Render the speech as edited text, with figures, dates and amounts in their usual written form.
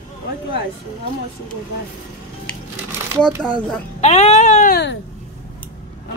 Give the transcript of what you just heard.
What you ask? How much you go buy? 4,000. Eh.